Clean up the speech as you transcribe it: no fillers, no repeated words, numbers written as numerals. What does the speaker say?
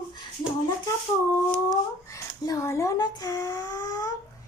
หล่อแล้วครับผม หล่อแล้วนะครับ